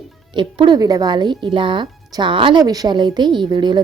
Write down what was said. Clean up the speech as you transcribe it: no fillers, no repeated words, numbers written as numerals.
ఎప్పుడు విడవాలి, ఇలా చాలా విషయాలైతే ఈ వీడియోలో.